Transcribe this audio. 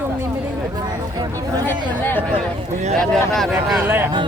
ช่วงนี้ไม่ได้หยุดนะ เดือนหน้าเดือนหน้า